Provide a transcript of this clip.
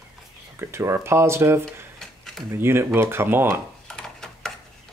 Hook it to our positive, and the unit will come on.